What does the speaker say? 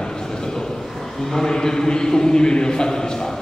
È stato un momento in cui i comuni venivano fatti disfatti.